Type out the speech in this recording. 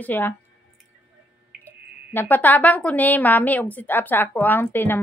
Siya. Nagpatabang ko ni mami og sit up sa ako ang tinam.